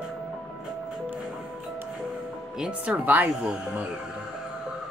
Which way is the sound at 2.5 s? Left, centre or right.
Centre.